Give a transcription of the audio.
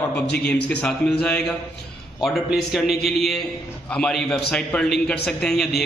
और PUBG games के साथ मिल जाएगा। ऑर्डर प्लेस करने के लिए हमारी वेबसाइट पर लिंक कर सकते हैं या दिए।